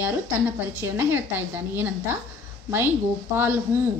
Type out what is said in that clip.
ಯಾರು ತನ್ನ ಪರಿಚಯವನ್ನು ಹೇಳ್ತಾ ಇದ್ದಾನೆ. ಏನಂತ? ಮೈ ಗೋಪಾಲ್ ಹೂಂ.